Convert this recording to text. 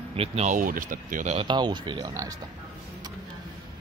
Nyt ne on uudistettu, joten otetaan uusi video näistä.